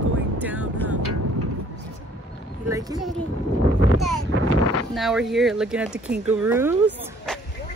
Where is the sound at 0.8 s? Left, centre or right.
Right.